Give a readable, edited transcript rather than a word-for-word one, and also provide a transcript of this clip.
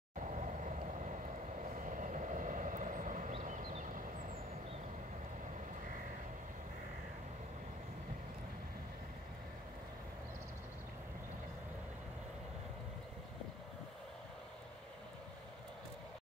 (no speech)